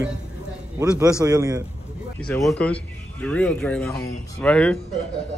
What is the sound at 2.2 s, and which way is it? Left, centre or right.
A man's voice, centre.